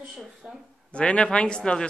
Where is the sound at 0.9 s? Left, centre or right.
Left.